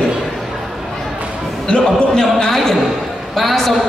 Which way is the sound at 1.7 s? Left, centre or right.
Centre.